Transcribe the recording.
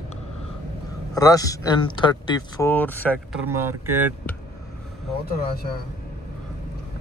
Rush in 34 sector market. बहुत rush है।